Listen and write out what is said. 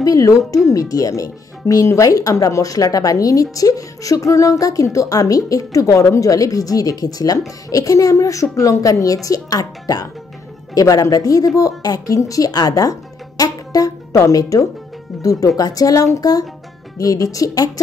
Low to মিডিয়ামে। Meanwhile আমরা মশলাটা বানিয়ে নিচ্ছি। শুকনো লঙ্কা কিন্তু আমি একটু গরম জলে ভিজিয়ে রেখেছিলাম। এখানে আমরা শুকনো লঙ্কা নিয়েছি 8টা। এবার আমরা দিয়ে দেব 1 ইঞ্চি আদা, একটা টমেটো, দুটো কাঁচা লঙ্কা, দিয়ে দিচ্ছি 1 চা।